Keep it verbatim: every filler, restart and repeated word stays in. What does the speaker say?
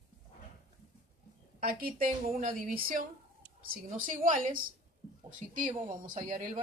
Aquí tengo una división, signos iguales, positivo, vamos a hallar el valor.